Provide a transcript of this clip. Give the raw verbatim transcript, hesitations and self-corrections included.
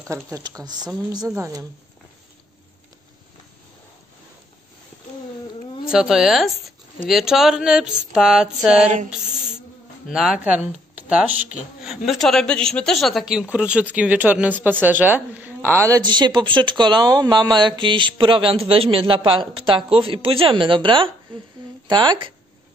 Karteczka z samym zadaniem. Co to jest? Wieczorny spacer. Ps. Nakarm ptaszki. My wczoraj byliśmy też na takim króciutkim wieczornym spacerze, ale dzisiaj po przedszkolu mama jakiś prowiant weźmie dla ptaków i pójdziemy, dobra? Tak?